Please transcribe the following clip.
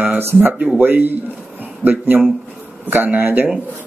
សម្រាប់យុវវ័យដូចខ្ញុំកាលណាអញ្ចឹង។